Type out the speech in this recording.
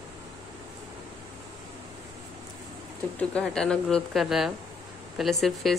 Tuktuk का हटाना growth कर रहा है, पहले सिर्फ फेस।